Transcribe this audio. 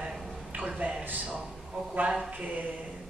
col verso. Ho qualche